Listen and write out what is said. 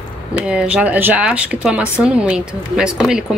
Já acho que tô amassando muito, mas como ele